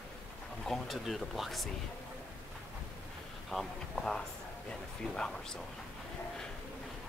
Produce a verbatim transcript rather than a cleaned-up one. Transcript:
I'm going to do the Block C um, class in a few hours, so.